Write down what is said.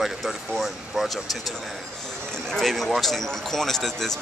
Like a 34 and broad jump 10-2 and Fabian Washington and corners that's